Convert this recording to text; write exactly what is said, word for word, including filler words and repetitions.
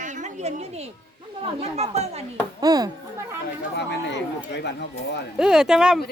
มันยืนอยู่นี่ มันมาเบิ่งอันนี้ เออ ว่าแม่นเองลูกเคยบ้านเฮาบ่ เออแต่ว่า